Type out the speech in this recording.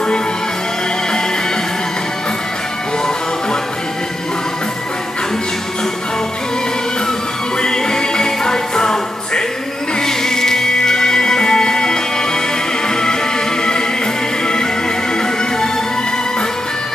你。我愿意牵手出头天，为你来走千里。